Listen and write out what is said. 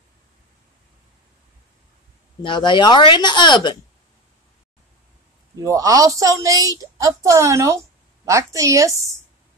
Now they are in the oven. You will also need a funnel like this.